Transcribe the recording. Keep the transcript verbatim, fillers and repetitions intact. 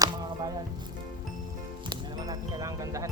Mga kabayan. Hindi na naman natin kailangan gandahan.